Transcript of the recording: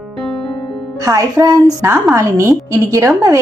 Hi friends, நான் மாலினி. இன்னைக்கு ரொம்பவே